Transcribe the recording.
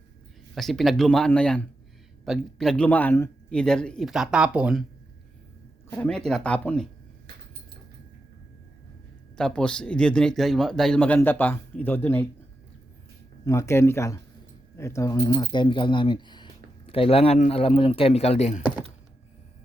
Kasi pinaglumaan na yan. Pag pinaglumaan, either itatapon, karamihan tinatapon eh. Tapos i-donate dahil maganda pa, i-donate mga chemical. Ito ang mga chemical namin. Kailangan alam mo yung chemical din.